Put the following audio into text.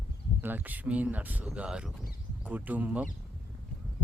Lakshmi nurse గారు కుటుంబం.